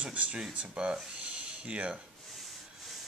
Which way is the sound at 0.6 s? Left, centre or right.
Right.